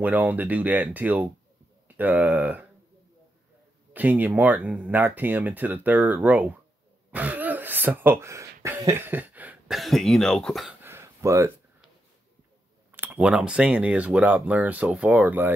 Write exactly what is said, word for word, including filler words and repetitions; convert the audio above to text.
Went on to do that until uh, Kenyon Martin knocked him into the third row. So, you know, but what I'm saying is what I've learned so far, like,